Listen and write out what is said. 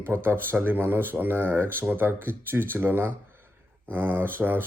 প্রতাপশালী মানুষ, মানে একসময় তার কিচ্ছুই ছিল না।